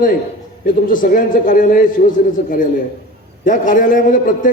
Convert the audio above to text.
नाही, हे तुमचं सगळ्यांचं कार्यालय आहे, शिवसेनेचं कार्यालय आहे. या कार्यालयामध्ये प्रत्येक